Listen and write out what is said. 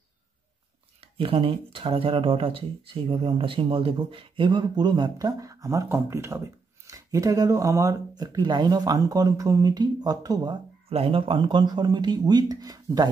এখানে ছাড়া ছাড়া ডট আছে, সেইভাবে আমরা সিম্বল দেবো। এইভাবে পুরো ম্যাপটা আমার কমপ্লিট হবে। এটা গেল আমার একটি লাইন অফ আনকনফর্মিটি অথবা line of unconformity with.